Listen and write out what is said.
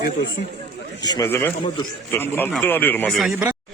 Afiyet olsun. Düşmez değil mi? Ama dur. Ben bunu ne Dur, dur alıyorum. Bir saniye bırak.